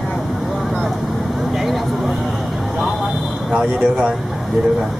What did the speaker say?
Rồi vậy được rồi, vậy được rồi.